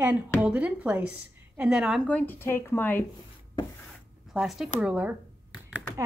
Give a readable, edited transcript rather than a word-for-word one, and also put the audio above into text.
And hold it in place. And then I'm going to take my plastic ruler.